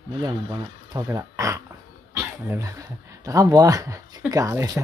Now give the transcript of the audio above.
Muab coj los npuav no thau kiag los, rov qab npuav, tsis kam li.